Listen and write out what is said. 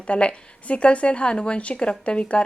आलंय. सिकलसेल हा अनुवंशिक रक्तविकार.